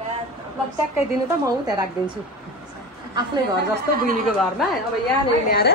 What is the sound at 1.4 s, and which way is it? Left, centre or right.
Speech, centre.